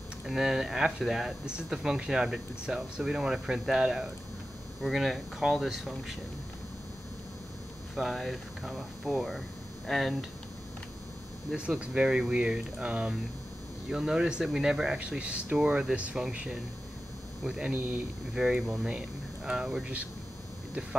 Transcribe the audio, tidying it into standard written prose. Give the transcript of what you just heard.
And then after that, this is the function object itself, so we don't want to print that out. We're going to call this function 5, 4, and this looks very weird. You'll notice that we never actually store this function with any variable name. We're just defining